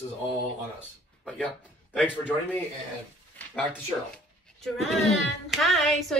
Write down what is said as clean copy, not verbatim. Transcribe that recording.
Is all on us. But yeah, thanks for joining me, and back to Cheryl. Duran, hi. So